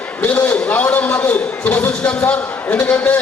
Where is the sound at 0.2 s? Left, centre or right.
Left.